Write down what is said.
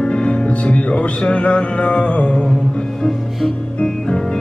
To the ocean I know.